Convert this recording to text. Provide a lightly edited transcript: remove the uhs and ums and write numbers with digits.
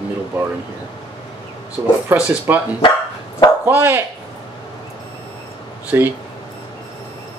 Middle bar in here. So when I press this button, quiet! See?